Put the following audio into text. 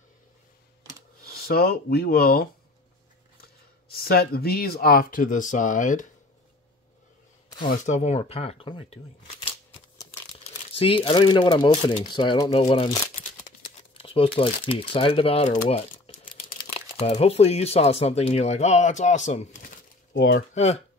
So we will set these off to the side. Oh, I still have one more pack. What am I doing? See, I don't even know what I'm opening, so I don't know what I'm supposed to be excited about or what. But hopefully you saw something and you're like, oh, that's awesome. Or, huh.